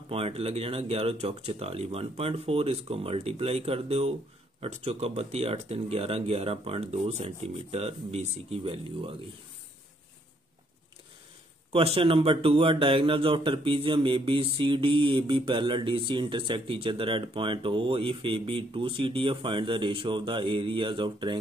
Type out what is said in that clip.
Point लग जाना, 11 चौक 44, 1.4, इसको मल्टीप्लाई कर दो, 8 चौका 32, 8 3 11, 11.2 centimetre BC की वैल्यू आ गई। Question number 2, are diagonals of trapezium ABCD, AB parallel DC intersect each other at point O. If AB 2 CD, find the ratio of the areas of triangle.